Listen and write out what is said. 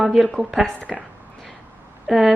Wielką pestkę.